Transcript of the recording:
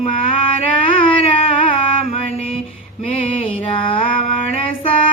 મારા રામને મેં રાવણ.